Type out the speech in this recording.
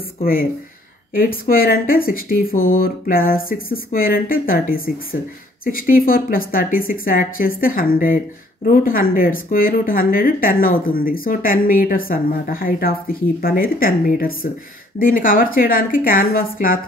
Square. 8 square అంటే 64 plus 6 square అంటే 36. 64 plus 36 add చేస్తే 100. Root 100, square root 100 10 అవుతుంది. సో 10 మీటర్స్ అనమాట. Height of the heap అనేది 10 మీటర్స్. దీన్ని కవర్ చేయడానికి క్యాన్వాస్ క్లాత్.